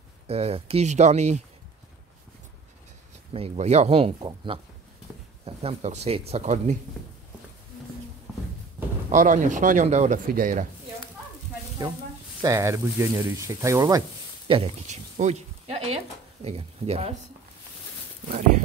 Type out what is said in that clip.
Kis Dani, még vagy, ja, Hongkong, na. Hát nem tudok szétszakadni. Aranyos nagyon, de odafigyelj rá. Jó? Szervusz, gyönyörűség. Te jól vagy? Gyere, kicsim. Úgy? Ja, én? Igen, gyere. Persze. Várj.